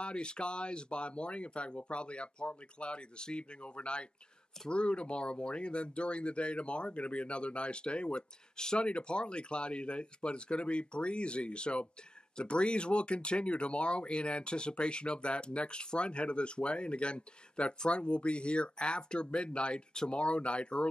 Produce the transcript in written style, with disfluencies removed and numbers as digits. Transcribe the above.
Cloudy skies by morning. In fact, we'll probably have partly cloudy this evening overnight through tomorrow morning. And then during the day tomorrow, going to be another nice day with sunny to partly cloudy days, but it's going to be breezy. So the breeze will continue tomorrow in anticipation of that next front headed this way. And again, that front will be here after midnight tomorrow night, early.